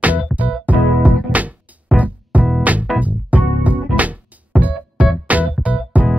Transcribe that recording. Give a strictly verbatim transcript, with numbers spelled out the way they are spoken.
(no speech)